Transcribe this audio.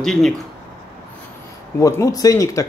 Холодильник. Вот, ну ценник такой.